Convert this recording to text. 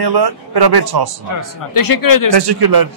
Beraber çalışsınlar. Teşekkür ederiz. Teşekkürler.